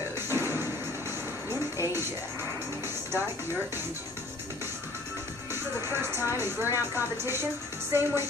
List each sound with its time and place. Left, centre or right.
0.3 s music: right
5.5 s speech: right